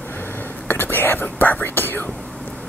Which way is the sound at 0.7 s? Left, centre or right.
Left.